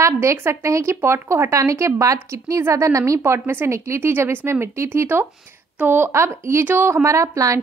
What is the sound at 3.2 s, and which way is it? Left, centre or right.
Speech, right.